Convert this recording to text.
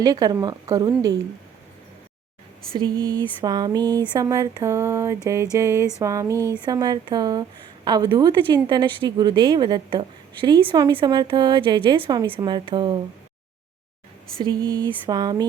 कर्म करून देईल. श्री स्वामी समर्थ. जय जय स्वामी समर्थ. अवधूत चिंतन श्री गुरुदेव दत्त. श्री स्वामी समर्थ. जय जय स्वामी समर्थ. श्री स्वामी.